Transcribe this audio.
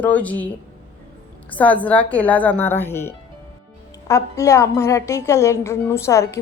रोजी साजरा केला जाणार आहे. आपल्या मराठी कॅलेंडरनुसार.